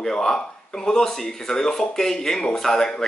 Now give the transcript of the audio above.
嘅話，咁好多時其實你個腹肌已經冇晒力。